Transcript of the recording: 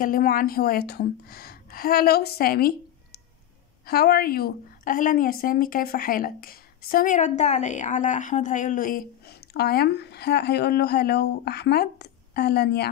يتكلموا عن هواياتهم. Hello سامي، how are you؟ أهلا يا سامي، كيف حالك؟ سامي رد على أحمد، هيقول له إيه؟ I am، هيقول له hello أحمد، أهلا يا.